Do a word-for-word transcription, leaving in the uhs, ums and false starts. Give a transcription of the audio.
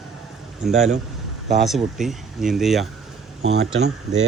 എന്തായാലും ഗ്ലാസ് പൊട്ടി. ഇനി എന്ത് ചെയ്യുക, മാറ്റണം. ഇതേ.